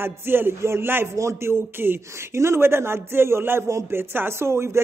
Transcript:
Na there your life one day okay. You no know whether na there your life wan better. So if they